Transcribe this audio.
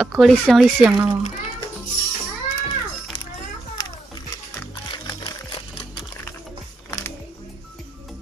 Aku lising-lising.